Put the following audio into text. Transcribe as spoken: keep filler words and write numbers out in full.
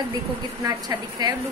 देखो कितना अच्छा दिख रहा है।